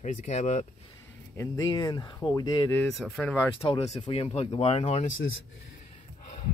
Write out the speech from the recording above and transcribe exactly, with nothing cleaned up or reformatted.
Raise the cab up. And then what we did is a friend of ours told us if we unplug the wiring harnesses,